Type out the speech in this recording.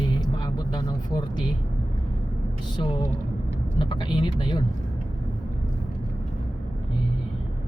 Maabot daw ng 40. So napakainit na yon. Eh,